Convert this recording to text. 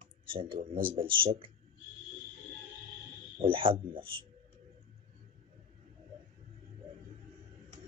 عشان تبقى مناسبة للشكل والحجم نفسه.